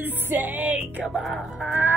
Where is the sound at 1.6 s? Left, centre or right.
Right.